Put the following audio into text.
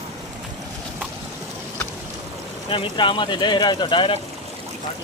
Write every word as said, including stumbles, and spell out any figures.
ને મિત્ર, આમાંથી લહેરાય તો ડાયરેક્ટ.